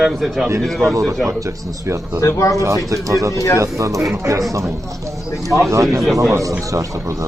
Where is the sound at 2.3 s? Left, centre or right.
Left.